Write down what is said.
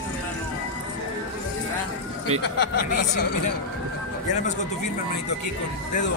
Hermano. Está. Sí. Buenísimo, mira. Y ahora más con tu firma, hermanito, aquí con dedo.